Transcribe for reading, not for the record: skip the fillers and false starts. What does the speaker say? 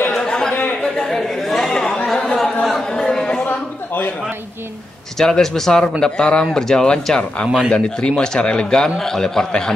Secara garis besar, pendaftaran berjalan lancar, aman, dan diterima secara elegan oleh Partai.